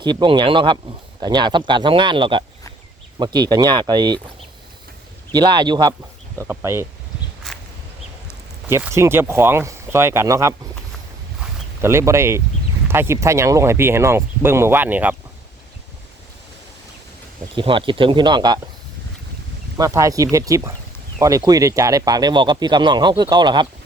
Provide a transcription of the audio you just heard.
คลิปลงหยังเนาะครับก็ยากทำการทำงานแล้วก็ เมื่อกี้ก็ยากไอ้ กีฬาอยู่ครับแล้วก็ไป เก็บสิ่งเก็บของซอยกันเนาะครับ ก็เลยบ่ได้ถ่ายคลิปถ่ายหยังลงให้พี่ให้น้องเบิ่งเมื่อวานนี่ครับ ก็คิดฮอดคิดถึงพี่น้องก็ มาถ่ายคลิปเฮ็ดคลิป พอได้คุยได้จาได้ปากได้บอกกับพี่กับน้องเฮาคือเก่าล่ะครับ